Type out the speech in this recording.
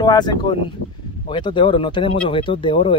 Lo hace con objetos de oro, no tenemos objetos de oro.